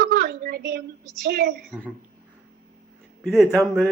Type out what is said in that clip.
Oynadığım için. Bir de tam böyle.